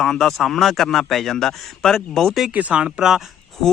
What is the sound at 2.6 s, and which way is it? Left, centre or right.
Speech, right.